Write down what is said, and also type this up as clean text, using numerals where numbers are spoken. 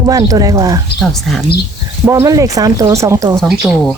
บ้านตัวใดกว่า 93 บ่มันเลขสามตัวสองตัว สองตัว